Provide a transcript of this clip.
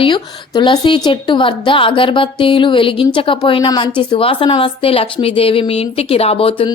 మరియు తులసి చెట్టు వద్ద అగరబత్తీలు వెలిగించకపోయినా మంచి సువాసన వస్తే లక్ష్మీదేవి మీ ఇంటికి రాబోతుంది.